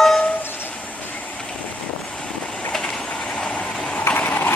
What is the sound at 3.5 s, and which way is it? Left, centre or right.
Vehicle, centre.